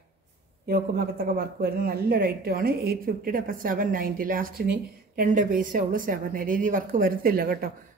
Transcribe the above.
Yoke ഭാഗത്തൊക്കെ work വരുന്ന നല്ലൊരു ഐറ്റമാണ്. 850-യുടെ അപ്പോൾ 790. ലാസ്റ്റിന് രണ്ട് പീസേ ഉള്ളൂ, 790. ഇനി വർക്ക് വരത്തില്ല കേട്ടോ.